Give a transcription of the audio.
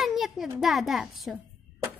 Нет, нет, да, все.